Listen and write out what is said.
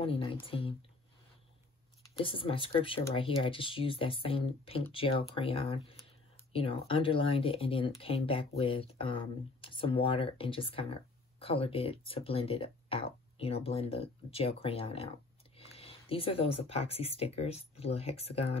2019. This is my scripture right here. I just used that same pink gel crayon, you know, underlined it and then came back with some water and just kind of colored it to blend it out, you know, blend the gel crayon out. These are those epoxy stickers, the little hexagon.